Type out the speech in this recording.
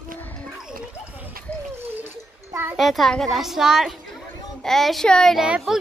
Evet arkadaşlar. Şöyle bu.